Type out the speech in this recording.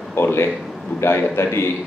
Oleh budaya tadi.